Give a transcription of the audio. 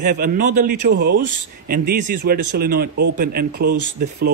Have another little hose, and this is where the solenoid open and close the flow.